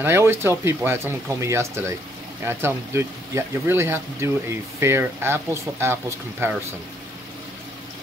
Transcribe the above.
And I always tell people, I had someone call me yesterday, and I tell them, dude, yeah, you really have to do a fair apples for apples comparison.